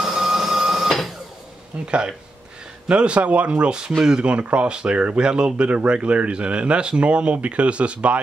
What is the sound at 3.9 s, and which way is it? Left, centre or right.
Speech, centre.